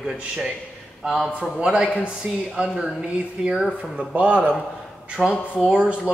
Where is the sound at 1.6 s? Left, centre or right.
Right.